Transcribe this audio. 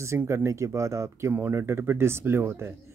Processing करने के बाद आपके मॉनिटर पर डिस्प्ले होता है।